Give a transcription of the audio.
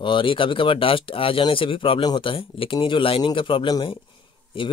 और ये कभी कभार डस्ट आ जाने से भी प्रॉब्लम होता है, लेकिन ये जो लाइनिंग का प्रॉब्लम है ये भी।